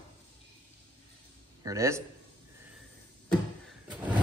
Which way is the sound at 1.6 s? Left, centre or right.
Centre.